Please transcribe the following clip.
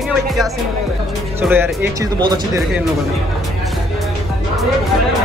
भाई क्या सीन है। चलो यार एक चीज़ तो बहुत अच्छी दे रखी है इन लोगों ने।